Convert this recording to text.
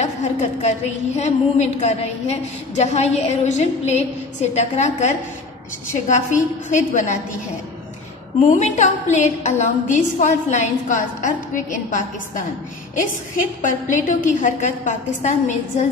हरकत कर रही है, मूवमेंट कर रही है, जहां ये एरोजन प्लेट से टकरा कर शगाफी खित बनाती है। Movement of plate along these fault lines cause earthquake in Pakistan. इस खित पर प्लेटों की हरकत पाकिस्तान में।